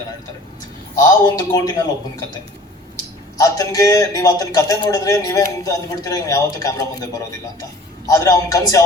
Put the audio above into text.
ಜನ ಇರ್ತಾರೆ. ಆ 1 ಕೋಟಿನಲ್ಲಿ ಒಬ್ಬನ ಕತೆ. ಆತನ್ಗೆ ನೀವು ಆತನ ಕತೆ ನೋಡಿದ್ರೆ ನೀವೇ ಅಂದ್ಬಿಡ್ತೀರ, ಇವ್ನು ಯಾವತ್ತೂ ಕ್ಯಾಮ್ರಾ ಮುಂದೆ ಬರೋದಿಲ್ಲ ಅಂತ. ಆದ್ರೆ ಅವ್ನ ಕನ್ಸು.